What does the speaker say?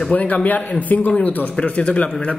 Se pueden cambiar en 5 minutos, pero es cierto que la primera